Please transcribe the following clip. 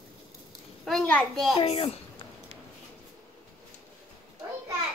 I got this. There you go. I got.